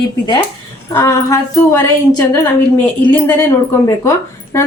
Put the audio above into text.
Deep ಇದೆ. 10.5 inch ಅಂದರೆ ನಾವು ಇಲ್ಲಿಂದನೇ ನೋಡ್ಕೊಬೇಕು. ನಾನು.